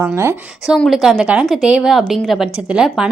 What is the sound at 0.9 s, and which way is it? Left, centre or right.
A woman's voice, centre.